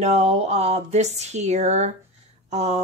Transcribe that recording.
This here.